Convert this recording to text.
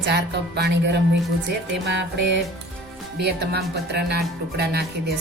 4 cup પાણી ગરમ મૂક્યું છે, તેમાં આપણે બે તમામ પત્રના ટુકડા નાખી દઈશું.